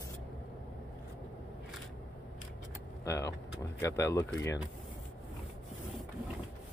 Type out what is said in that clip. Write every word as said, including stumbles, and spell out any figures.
Oh, I got that look again.